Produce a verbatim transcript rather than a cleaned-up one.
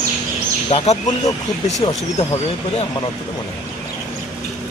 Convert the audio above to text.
ডাকাত বললেও খুব বেশি অসুবিধা হবে বলে আমার অন্তত মনে হয়।